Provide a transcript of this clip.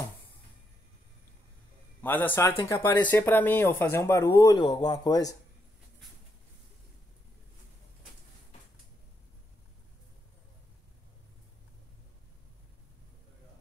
Mas a senhora tem que aparecer pra mim, ou fazer um barulho, alguma coisa.